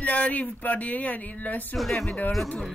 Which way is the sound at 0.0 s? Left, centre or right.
Left.